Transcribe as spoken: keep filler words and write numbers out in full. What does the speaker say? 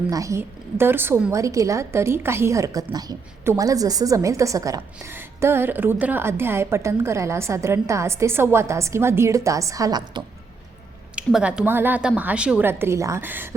नाही. दर सोमवारी केला तरी काही हरकत नाही, तुम्हाला जसं जमेल तसं करा. तर रुद्र अध्याय पठण करायला साधारण तास ते सव्वा तास किंवा दीड तास हा लागतो. बघा, तुम्हाला आता महाशिवरात्रीला.